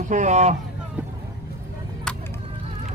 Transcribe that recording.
주세요.